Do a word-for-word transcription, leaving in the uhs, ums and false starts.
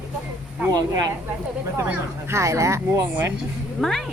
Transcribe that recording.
ง่วงยัง หายแล้ว ง่วงไหม ไม่